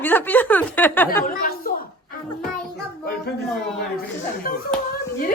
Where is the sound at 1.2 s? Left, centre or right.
Left.